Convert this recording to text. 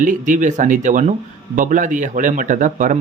ದಿವ್ಯ ಸಾನ್ನಿಧ್ಯವನ್ನು ಬಬಲಾದಿಯ ಹೊಳೆಮಠದ ಪರಮ.